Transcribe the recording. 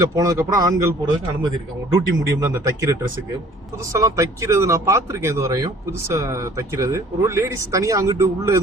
போனதுக்கப்புறம் ஆண்கள் போறதுக்கு அனுமதி இருக்கு. அவங்க டியூட்டி முடியும்னு அந்த தைக்கிற ட்ரெஸ்ஸுக்கு. புதுசெல்லாம் தைக்கிறது நான் பார்த்துருக்கேன் இது வரையும். புதுசா தைக்கிறது ஒரு லேடிஸ் தனியா அங்கிட்டு உள்ள.